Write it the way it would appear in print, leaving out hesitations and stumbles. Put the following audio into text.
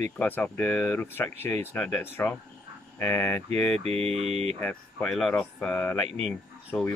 Because of the roof structure is not that strong, and here they have quite a lot of lightning, so we